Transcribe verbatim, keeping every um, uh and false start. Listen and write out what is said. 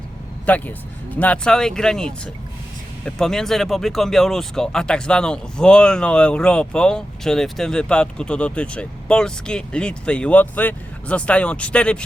Tak jest. Na całej granicy pomiędzy Republiką Białoruską a tak zwaną wolną Europą, czyli w tym wypadku to dotyczy Polski, Litwy i Łotwy, zostają cztery.